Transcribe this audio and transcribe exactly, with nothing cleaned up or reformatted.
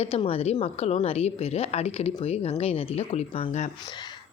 ஏற்ற மாதிரி மக்களும் நிறைய பேர் அடிக்கடி போய் கங்கை நதியில் குளிப்பாங்க.